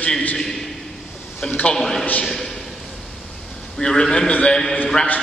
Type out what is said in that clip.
Duty and comradeship. We remember them with gratitude.